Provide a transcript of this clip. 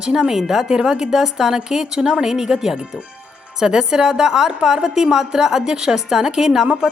ರಾಜೀನಾಮೆಯಿಂದ ತೆರವಾಗಿದ್ದ ಸ್ಥಾನಕ್ಕೆ ಚುನಾವಣೆ ನಿಗದಿಯಾಗಿತ್ತು. ಸದಸ್ಯರಾದ ಆರ್ ಪಾರ್ವತಿ ಮಾತ್ರ ಅಧ್ಯಕ್ಷ ಸ್ಥಾನಕ್ಕೆ ನಾಮಪತ್ರ.